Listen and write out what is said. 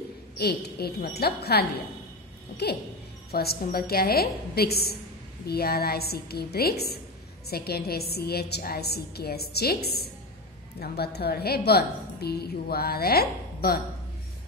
Ate, ate मतलब खा लिया। Okay, first number क्या है? Bricks, BRICK bricks. Second है CHICKS chicks. Number third है burn, BURN burn.